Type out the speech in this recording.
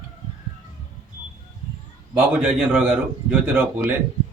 బాబు జగజీవనరావు గారు, జ్యోతిరావు పూలే,